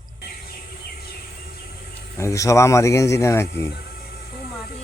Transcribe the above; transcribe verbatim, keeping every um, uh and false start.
সব আমারই গেঞ্জি না নাকি? তোমারই।